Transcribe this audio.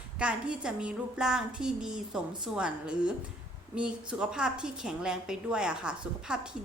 การที่จะมีรูปร่างที่ดีสมส่วนหรือ มีสุขภาพที่แข็งแรงไปด้วยอะค่ะ สุขภาพที่